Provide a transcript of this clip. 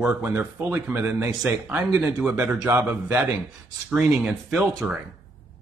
Work when they're fully committed and they say, I'm going to do a better job of vetting, screening, and filtering.